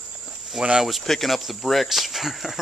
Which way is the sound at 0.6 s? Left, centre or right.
Centre.